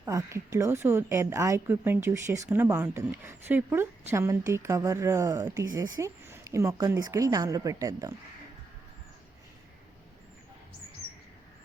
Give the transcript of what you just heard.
ఆ కిట్లో. సో ఆ equipment use చేసుకున్నా బాగుంటుంది. సో ఇప్పుడు చామంతి కవర్ తీసేసి ఈ మొక్కను తీసుకెళ్ళి దానిలో పెట్టేద్దాం.